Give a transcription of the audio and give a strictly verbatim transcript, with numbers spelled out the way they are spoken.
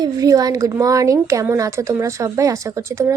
Everyone, good morning. কেমন আছো তোমরা সবাই? আশা করছি তোমরা।